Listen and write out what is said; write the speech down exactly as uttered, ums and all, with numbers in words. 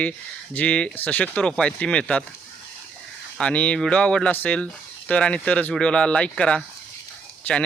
जी सशक्त रोपं आहेत ती मिळतात. आणि व्हिडिओ आवडला असेल तर आणि तरच व्हिडिओला लाईक करा. चॅनल.